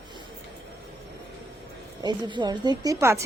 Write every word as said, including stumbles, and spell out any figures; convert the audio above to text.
এই যে দেখতেই পাচ্ছেন।